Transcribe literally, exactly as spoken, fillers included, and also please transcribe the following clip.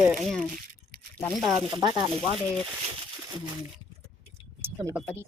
Ayan. Daming bag, may pambata, may wallet. Ayan. Ito, may bag pa dito.